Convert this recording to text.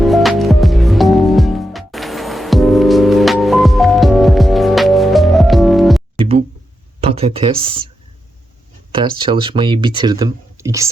Bu patates. Ders çalışmayı bitirdim. 2